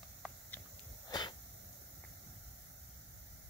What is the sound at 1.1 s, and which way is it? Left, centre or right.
Sneeze, centre.